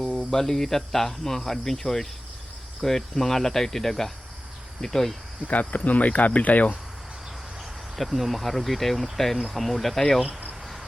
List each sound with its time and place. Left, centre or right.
0.2 s speech: centre
5.5 s speech: left
7.9 s speech: centre